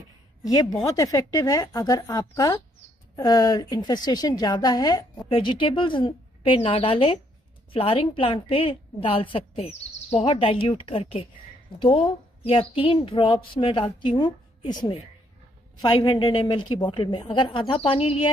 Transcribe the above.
ये बहुत इफेक्टिव है अगर आपका इन्फेस्टेशन ज़्यादा है। वेजिटेबल्स पे ना डालें, फ्लावरिंग प्लांट पे डाल सकते, बहुत डाइल्यूट करके। 2 या 3 ड्रॉप्स मैं डालती हूँ इसमें 500 ml की बॉटल में। अगर आधा पानी लिया।